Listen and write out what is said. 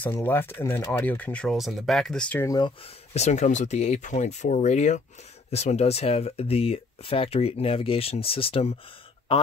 On the left, and then audio controls on the back of the steering wheel. This one comes with the 8.4 radio. This one does have the factory navigation system on.